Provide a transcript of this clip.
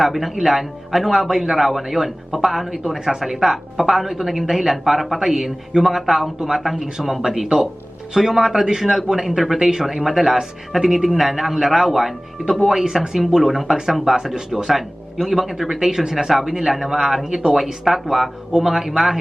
Sabi ng ilan, ano nga ba yung larawan na yon? Papaano ito nagsasalita? Papaano ito naging dahilan para patayin yung mga taong tumatangging sumamba dito? So yung mga traditional po na interpretation ay madalas na tinitingnan na ang larawan, ito po ay isang simbolo ng pagsamba sa Diyos-Diyosan. Yung ibang interpretation, sinasabi nila na maaaring ito ay estatwa o mga imahe.